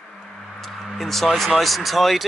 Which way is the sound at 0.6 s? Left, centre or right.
Centre.